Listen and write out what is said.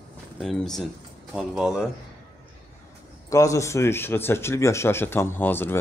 Evimizin podvalı. Qazı suyu işığı çəkilib, yaşayışa tam hazır.